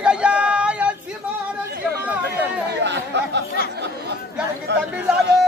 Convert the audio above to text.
ஐயா, சீமானே, சீமானே. எனக்கு தம்பில்லாதே.